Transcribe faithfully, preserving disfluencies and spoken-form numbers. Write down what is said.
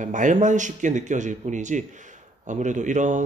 말만 쉽게 느껴질 뿐이지 아무래도 이런.